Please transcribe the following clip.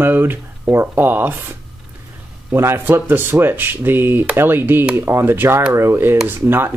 Mode or off. When I flip the switch, the LED on the gyro is not